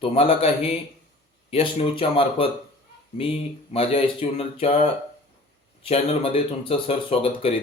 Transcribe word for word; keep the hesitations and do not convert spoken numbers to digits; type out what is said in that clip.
तुम्हाला काही यश न्यूजच्या मार्फत मी माझ्या यश चॅनलच्या चॅनलमध्ये तुमचं सर स्वागत करीत.